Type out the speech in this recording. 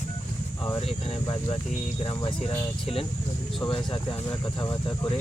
আর এখানে বাদবাকি গ্রামবাসীরা ছিলেন, সবাই সাথে আমরা কথাবার্তা করে।